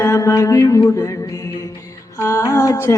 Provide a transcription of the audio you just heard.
மகிழ்வுடனே. ஆச்ச.